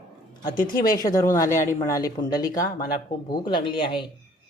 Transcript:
अतिथी वेश धरून आले आणि म्हणाले, पुंडलिका, मला खूप भूक लागली आहे.